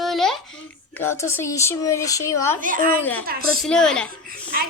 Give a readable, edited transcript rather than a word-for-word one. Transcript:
Öyle Galatasaray yeşil böyle şey var. Ve Öyle. Profili öyle.